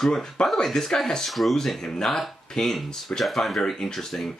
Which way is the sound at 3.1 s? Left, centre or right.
Left.